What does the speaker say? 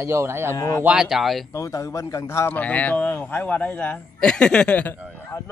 Vô nãy giờ mưa quá trời. Tôi từ bên Cần Thơ mà tôi phải qua đây nè.